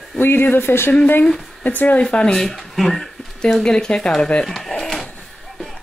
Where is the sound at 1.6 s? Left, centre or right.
Left.